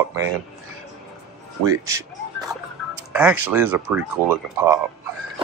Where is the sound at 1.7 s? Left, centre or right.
Centre.